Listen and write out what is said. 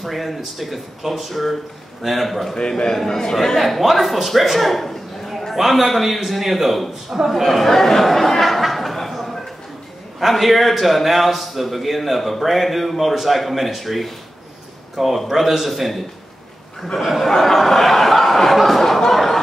Friend that sticketh closer than a brother. Amen. That's right. Isn't that wonderful scripture? Well, I'm not going to use any of those. I'm here to announce the beginning of a brand new motorcycle ministry called Brothers Offended.